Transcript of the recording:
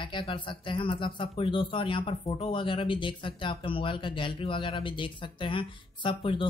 क्या कर सकते हैं, मतलब सब कुछ दोस्तों। और यहाँ पर फोटो वगैरह भी देख सकते हैं, आपके मोबाइल का गैलरी वगैरह भी देख सकते हैं, सब कुछ।